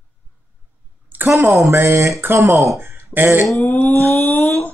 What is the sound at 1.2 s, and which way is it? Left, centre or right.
Speech, right.